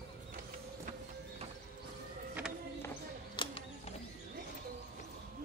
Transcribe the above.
(no speech)